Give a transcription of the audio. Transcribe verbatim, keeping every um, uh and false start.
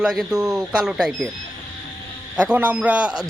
কিন্তু কালো টাইপের। এখন আমরা।